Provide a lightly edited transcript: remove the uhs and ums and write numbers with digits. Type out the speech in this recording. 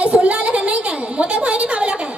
ଶୁନଲା ଲେଖେ ନାଇଁ କେଁ? ମତେ ଭୟ ନି ଭାବଲ କେଁ?